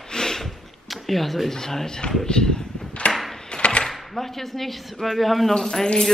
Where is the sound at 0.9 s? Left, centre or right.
Centre.